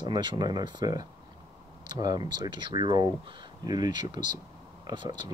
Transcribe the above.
And they shall know no fear. So just re-roll your leadership as effectively.